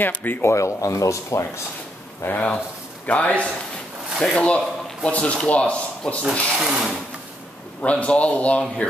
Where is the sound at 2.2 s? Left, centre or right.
Left.